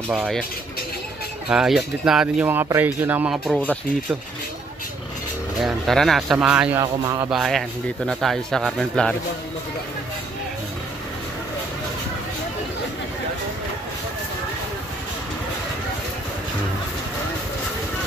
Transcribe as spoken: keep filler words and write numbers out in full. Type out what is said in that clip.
Kabayan. Uh, i-update natin yung mga presyo ng mga prutas dito. Ayan, tara na, samahan nyo ako mga kabayan. Dito na tayo sa Carmen Planas.